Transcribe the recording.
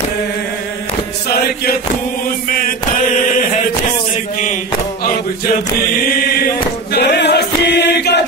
Sir के खून में तर है जिसकी अब जबी दर हकीकत।